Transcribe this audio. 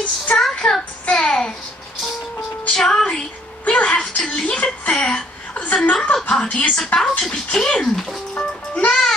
It's dark up there. Charlie, we'll have to leave it there. The number party is about to begin. No.